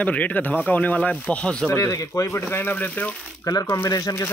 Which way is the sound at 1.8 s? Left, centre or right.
Left.